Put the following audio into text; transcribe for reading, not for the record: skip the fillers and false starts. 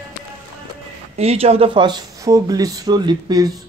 Each of the phosphoglycerolipids